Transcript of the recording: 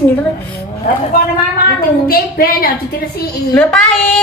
Lah kok mama Putih ben diresiki. Lho, Pai.